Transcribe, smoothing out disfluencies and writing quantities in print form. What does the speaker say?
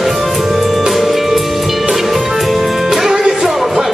Can I get y'all a clap?